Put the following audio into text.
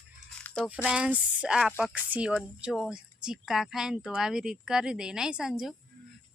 તો ફ્રેન્ડ્સ, આ પક્ષીઓ જો ચીક્કા ખાય ને તો આવી રીત કરી દે, નહીં સંજુ?